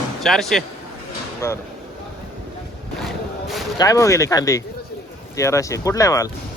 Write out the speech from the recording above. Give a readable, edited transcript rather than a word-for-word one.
400. बरं, काय भाव गेले कांदे? 1300. कुठला आहे माल?